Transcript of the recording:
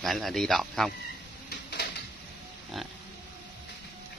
Phải là đi đọt không. Đó.